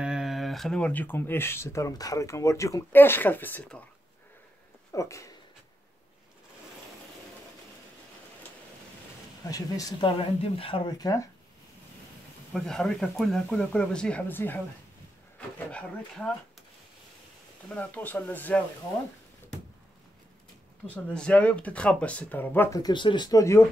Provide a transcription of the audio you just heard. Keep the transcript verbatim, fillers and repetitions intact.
آه خليني اورجيكم إيش الستارة متحركة، اورجيكم إيش خلف الستارة. Okay، هاي شايفين الستارة اللي عندي متحركة، بحركها كلها كلها كلها، بزيحها بزيحها، بحركها منها توصل للزاوية هون، توصل للزاوية بتتخبى الستارة، بطل كيف يصير استوديو.